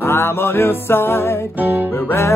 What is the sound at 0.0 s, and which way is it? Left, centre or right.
Music, left.